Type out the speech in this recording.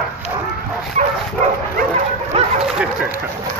Here.